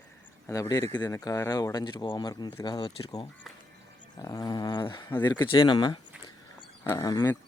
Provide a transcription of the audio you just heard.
அது அப்படியே இருக்குது. அந்த கரை உடஞ்சிட்டு போகாமல் இருக்கணுன்றதுக்காக வச்சுருக்கோம். அது இருக்குச்சே நம்ம.